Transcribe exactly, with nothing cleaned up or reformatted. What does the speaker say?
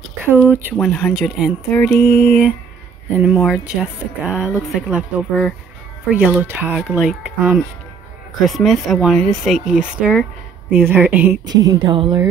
Coach, one hundred thirty dollars. Then more Jessica. Looks like leftover for yellow tag, like um Christmas. I wanted to say Easter. These are eighteen dollars.